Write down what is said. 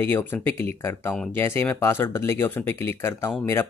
के ऑप्शन पे क्लिक करता हूँ। जैसे ही मैं पासवर्ड बदले के ऑप्शन पे क्लिक करता हूँ, मेरा